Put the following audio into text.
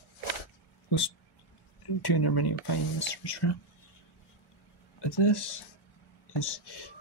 Was 200 many fighting search round. But this is.